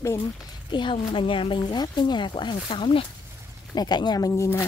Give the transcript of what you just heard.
Bên cái hông mà nhà mình giáp cái nhà của hàng xóm này. Này cả nhà mình nhìn.